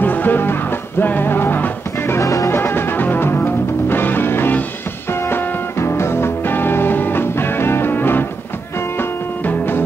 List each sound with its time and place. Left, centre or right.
0.0 s music: left
2.2 s music: left
2.5 s music: left